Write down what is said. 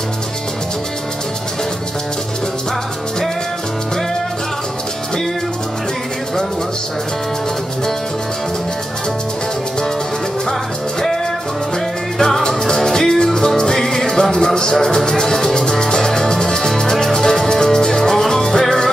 If I had a way down, you would be by my side. If I had a way down, you would be by my side. On a